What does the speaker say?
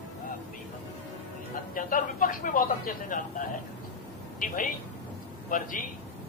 अपनी हत्या और विपक्ष भी बहुत अच्छे से जानता है कि भाई फर्जी।